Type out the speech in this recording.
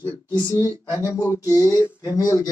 किसी एनिमल के फीमेल।